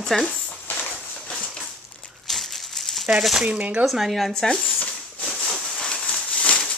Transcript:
Cents. Bag of 3 mangoes, 99 cents.